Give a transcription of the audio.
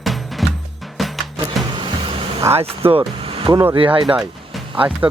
আজ তোর কোনো রেহাই নাই, আজ তো।